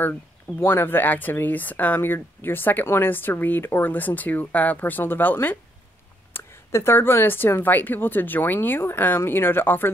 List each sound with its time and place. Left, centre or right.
0.6 s speech: left
6.3 s speech: left